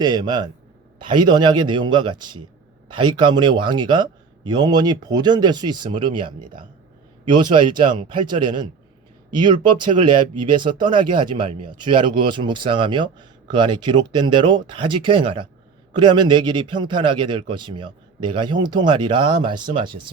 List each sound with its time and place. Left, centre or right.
0.0 s a man's voice: centre